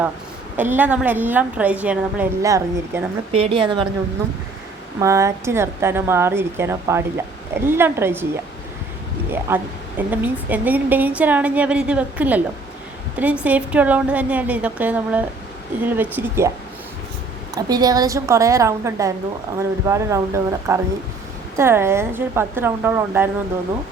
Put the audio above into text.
എല്ലാം നമ്മളെല്ലാം ട്രൈ ചെയ്യണം, നമ്മളെല്ലാം അറിഞ്ഞിരിക്കുക. നമ്മൾ പേടിയാന്ന് പറഞ്ഞൊന്നും മാറ്റി നിർത്താനോ മാറിയിരിക്കാനോ പാടില്ല. എല്ലാം ട്രൈ ചെയ്യുക. അത് എന്താ മീൻസ് എന്തെങ്കിലും ഡേഞ്ചർ ആണെങ്കിൽ അവരിത് വെക്കില്ലല്ലോ. ഇത്രയും സേഫ്റ്റി ഉള്ളതുകൊണ്ട് തന്നെയല്ലേ ഇതൊക്കെ നമ്മൾ ഇതിൽ വെച്ചിരിക്കുക. അപ്പോൾ ഇത് ഏകദേശം കുറേ റൗണ്ട് ഉണ്ടായിരുന്നു. അങ്ങനെ ഒരുപാട് റൗണ്ട് അങ്ങനെ കറങ്ങി, ഇത്ര ഏകദേശം ഒരു 10 റൗണ്ടോളം ഉണ്ടായിരുന്നു എന്ന് തോന്നുന്നു.